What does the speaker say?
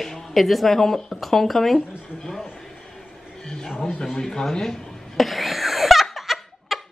Is this my homecoming? Is this your homecoming? Were you Kanye?